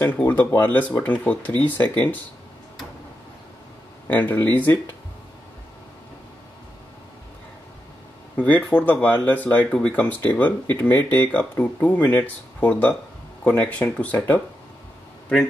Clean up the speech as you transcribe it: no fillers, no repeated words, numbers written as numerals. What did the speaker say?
And hold the wireless button for 3 seconds and release it. Wait for the wireless light to become stable. It may take up to 2 minutes for the connection to set up. Print.